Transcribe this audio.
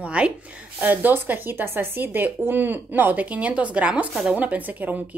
hay. Dos cajitas así de 500 gramos cada una, pensé que era un kilo.